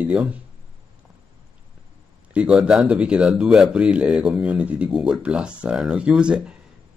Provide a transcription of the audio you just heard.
Video. Ricordandovi che dal 2 aprile le community di Google Plus saranno chiuse.